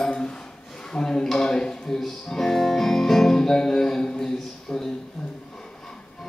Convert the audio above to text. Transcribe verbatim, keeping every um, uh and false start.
Um, Monument Valley, who's, if you don't know him, he's brilliant. And